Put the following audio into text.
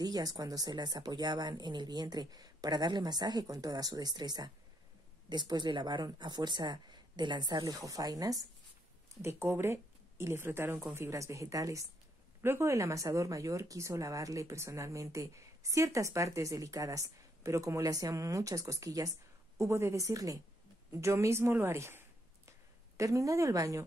Cuando se las apoyaban en el vientre para darle masaje con toda su destreza. Después le lavaron a fuerza de lanzarle jofainas de cobre y le frotaron con fibras vegetales. Luego el amasador mayor quiso lavarle personalmente ciertas partes delicadas, pero como le hacían muchas cosquillas, hubo de decirle: «Yo mismo lo haré». Terminado el baño,